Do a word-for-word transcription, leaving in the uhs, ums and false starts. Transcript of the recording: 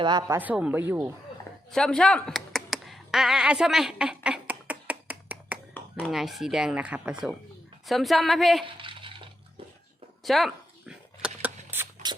ว่าปลาส้มไปอยู่ ส้มส้ม อ่ะอ่ะอ่ะส้มอ่ะอ่ะอ่ะ นั่นไงสีแดงนะคะปลาส้มส้มส้มมาพี่ ส้ม